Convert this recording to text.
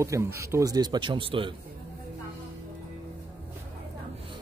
Смотрим, что здесь почем стоит.